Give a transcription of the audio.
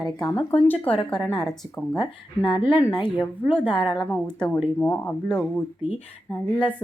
அரைக்காமல் கொஞ்சம் கொர கொரன்னு அரைச்சிக்கோங்க. நல்லெண்ணெய் எவ்வளோ தாராளமாக ஊற்ற முடியுமோ அவ்வளோ ஊற்றி நல்லா.